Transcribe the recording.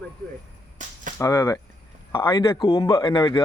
അതെ അതെ. അതിന്റെ കൂമ്പ് എന്നാ പറ്റിയത്?